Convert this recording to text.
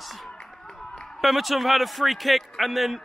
Bemerton have had a free kick and then